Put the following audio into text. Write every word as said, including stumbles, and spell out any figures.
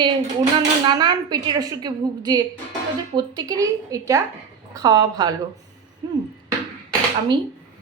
অন্যান্য নানান পেটের অসুখে ভুগছে, তাদের প্রত্যেকেরই এটা খাওয়া ভালো। হুম, আমি।